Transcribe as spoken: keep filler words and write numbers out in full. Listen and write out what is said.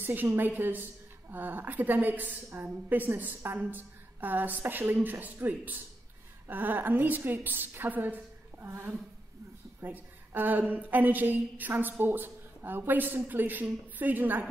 Decision makers, uh, academics, um, business and uh, special interest groups. Uh, and these groups covered um, great, um, energy, transport, uh, waste and pollution, food and agriculture,